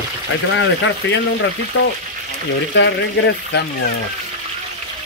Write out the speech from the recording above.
Ahí se van a dejar friendo un ratito y ahorita regresamos.